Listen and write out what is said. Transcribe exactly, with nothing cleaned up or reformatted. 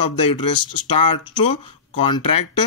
Of the uterus start to contract.